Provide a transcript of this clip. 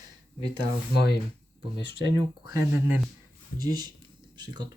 Witam w moim pomieszczeniu kuchennym. Dziś przygotuję.